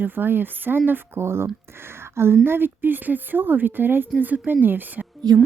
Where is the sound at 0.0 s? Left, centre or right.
Right.